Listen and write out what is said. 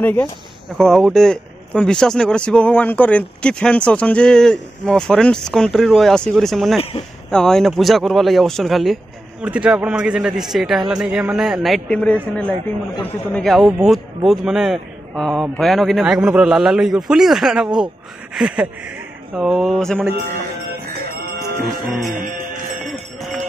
ନାଇଁ କେ? ଦେଖ, ଆଉ ଗୁଟେ ତୁମେ ବିଶ୍ୱାସ ନାଇଁ କର, ଶିବ ଭଗବାନଙ୍କର ଏତ୍କି ଫ୍ୟାନ୍ସ ଅଛନ୍ ଯେ ଫରେନ୍ କଣ୍ଟ୍ରିରୁ ଆସିକରି ସେମାନେ ଇନେ ପୂଜା କରବାର୍ ଲାଗି ଆସୁଛନ୍ ଖାଲି। ମୂର୍ତ୍ତିଟା ଆପଣମାନକେ ଯେନ୍ଟା ଦିଶୁଛେ, ଏଇଟା ହେଲା ନାଇଁ କି ମାନେ ନାଇଟ୍ ଟାଇମ୍ରେ ସେନେ ଲାଇଟିଂ ମାନେ ପଡ଼୍ସି ତ ନାଇଁ କି ଆଉ ବହୁତ ବହୁତ ମାନେ ଭୟାନକ। ଇନେ ଆଁଖ୍ ମାନେ ପୁରା ଲାଲ ଲାଲ ହେଇକରି ଫୁଲି ଗଲାନା ବହୁ। ଆଉ ସେମାନେ।